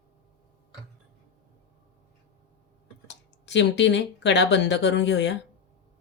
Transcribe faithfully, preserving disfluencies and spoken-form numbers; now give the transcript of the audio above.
चिमटीने कडा बंद करून घेऊया.